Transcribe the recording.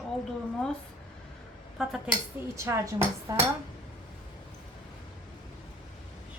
Olduğumuz patatesli iç harcımızdan.